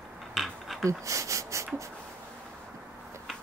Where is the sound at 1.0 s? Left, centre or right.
Right.